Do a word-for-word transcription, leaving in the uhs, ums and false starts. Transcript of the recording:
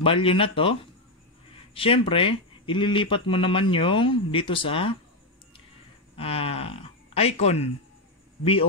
Value na to. Siyempre, ililipat mo naman yung dito sa uh, icon B O.